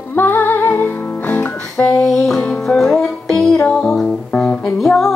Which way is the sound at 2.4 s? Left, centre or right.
Centre.